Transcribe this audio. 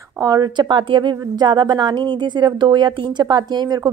और चपातियाँ भी ज़्यादा बनानी नहीं थी, सिर्फ 2 या 3 चपातियाँ ही मेरे को।